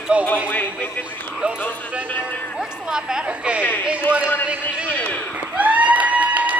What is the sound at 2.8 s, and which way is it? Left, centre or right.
A woman's voice, centre.